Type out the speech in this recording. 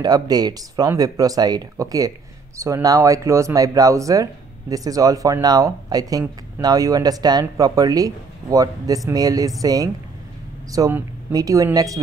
Updates from Wipro side. Okay, so now I close my browser. This is all for now. I think now you understand properly what this mail is saying. So meet you in next video.